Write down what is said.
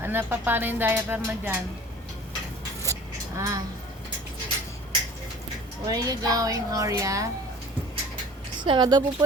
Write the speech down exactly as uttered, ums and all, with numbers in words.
Ano pa, paano yung diaper mo dyan? Ah. Where you going, Oria? Saan ka daw pupunta?